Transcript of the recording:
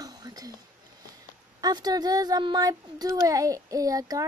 Okay. After this, I might do a